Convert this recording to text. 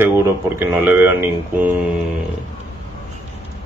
Seguro porque no le veo ningún.